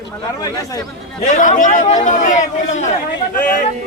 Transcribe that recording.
कारवाई घ्या साहेब.